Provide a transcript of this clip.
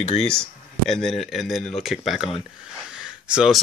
Degrees, and then it'll kick back on. So